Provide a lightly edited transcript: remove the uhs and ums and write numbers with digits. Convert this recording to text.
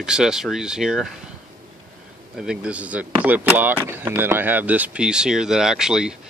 Accessories here. I think this is a Klip-Lok, and then I have this piece here that actually